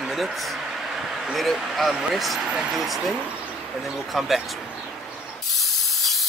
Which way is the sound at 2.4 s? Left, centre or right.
Centre.